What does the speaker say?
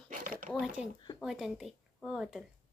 Вот он, вот он ты, вот он.